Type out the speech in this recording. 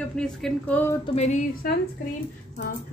अपनी स्किन को। तो मेरी सनस्क्रीन।